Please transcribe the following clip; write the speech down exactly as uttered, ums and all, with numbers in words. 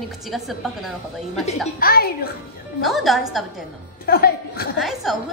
口が酸っぱくなるほど言いました。なんでアイス食べてんの？アイスはお風